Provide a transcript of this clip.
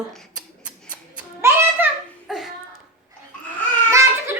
Ben atam.